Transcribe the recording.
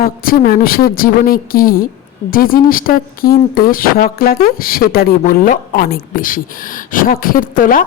শখ যে মানুষের জীবনে কি, যে জিনিসটা কিনতে শখ লাগে সেটারই মূল্য অনেক বেশি। শখের তোলা।